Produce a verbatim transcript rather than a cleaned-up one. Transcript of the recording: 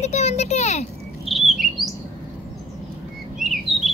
வந்துட்டேன் வந்துட்டேன்.